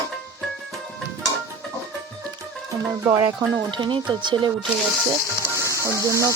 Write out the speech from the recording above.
আমার বর এখনও ওঠেনি, তো ছেলে উঠে গেছে, ওর জন্য।